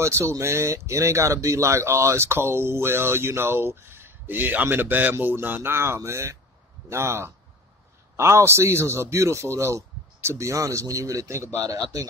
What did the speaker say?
It too, man. It ain't gotta be like, oh, it's cold. Well, you know, yeah, I'm in a bad mood. Nah, man. Nah. All seasons are beautiful, though, to be honest, when you really think about it. I think